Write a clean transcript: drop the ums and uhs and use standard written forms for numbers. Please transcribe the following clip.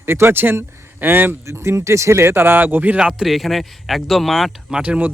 দেখতে পাচ্ছেন তিনটে ছেলে, তারা গভীর রাত্রে এখানে একদম মাঠের মধ্যে।